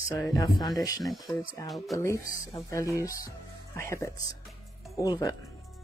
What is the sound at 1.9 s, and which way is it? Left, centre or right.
Speech, centre.